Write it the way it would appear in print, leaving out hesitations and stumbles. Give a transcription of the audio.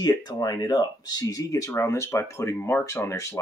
It to line it up. CZ gets around this by putting marks on their slide.